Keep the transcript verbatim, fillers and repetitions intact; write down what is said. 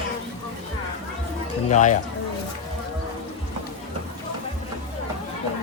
คุณยอยอ่ะ